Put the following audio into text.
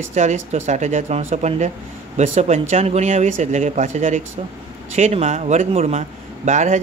40 તો 7,315, 255 ગુણ્યા 20 એટલે કે 5100, છેદમાં વર્ગમૂળમાં 12,000.